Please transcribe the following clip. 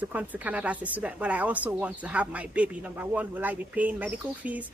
To come to Canada as a student, but I also want to have my baby. Number one, will I be paying medical fees?